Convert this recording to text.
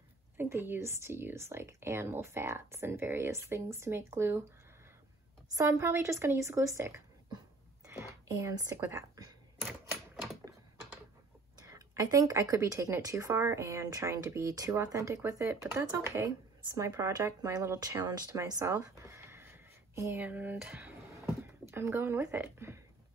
I think they used to use like animal fats and various things to make glue. So I'm probably just gonna use a glue stick and stick with that. I think I could be taking it too far and trying to be too authentic with it, but that's okay. It's my project, my little challenge to myself, and I'm going with it.